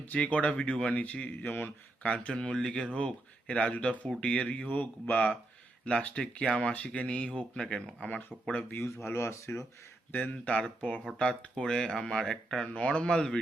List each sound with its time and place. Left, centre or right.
0.1 s speech: left
1.5 s speech: left
2.0 s speech: left
4.7 s speech: left
7.5 s speech: centre
9.0 s speech: left
10.2 s speech: left
11.2 s speech: centre
12.7 s speech: left